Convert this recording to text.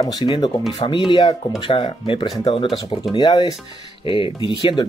Estamos sirviendo con mi familia, como ya me he presentado en otras oportunidades, dirigiendo el